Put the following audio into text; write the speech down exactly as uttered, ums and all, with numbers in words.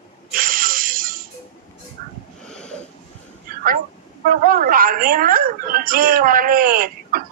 মানে এরকম লাগে না যে মানে।